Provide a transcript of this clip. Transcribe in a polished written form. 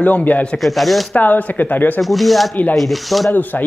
Colombia, el secretario de Estado, el secretario de Seguridad y la directora de USAID.